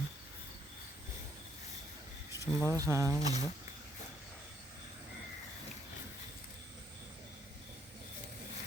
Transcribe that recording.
ഇഷ്ടംപോലെ സാധനങ്ങളുണ്ട്.